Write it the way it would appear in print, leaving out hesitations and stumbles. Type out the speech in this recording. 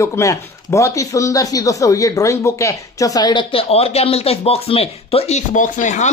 Look में है, बहुत ही सुंदर सी दोस्तों ये ड्राइंग बुक है। जो साइड रखते हैं। और क्या मिलता है इस बॉक्स में, तो इस बॉक्स में हम।